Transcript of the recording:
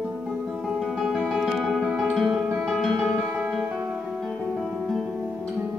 (no speech)